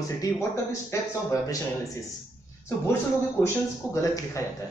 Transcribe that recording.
What are the steps of vibration analysis? So बहुत से लोगों के क्वेश्चंस को गलत लिखा जाता है।